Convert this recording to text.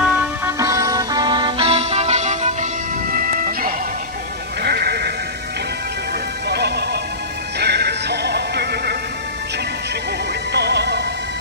세상은 춤추고 있다.